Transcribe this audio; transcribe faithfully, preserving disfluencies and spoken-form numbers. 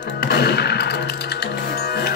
(no speech)